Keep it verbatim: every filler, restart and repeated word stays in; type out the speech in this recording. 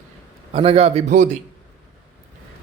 అనగా విభూది.